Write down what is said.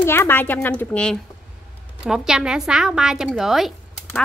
Giá 350 ngàn. 106 350.